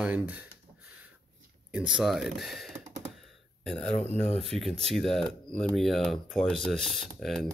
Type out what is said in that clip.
Inside, and I don't know if you can see that. Let me pause this and